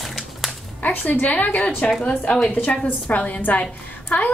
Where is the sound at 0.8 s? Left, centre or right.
Left.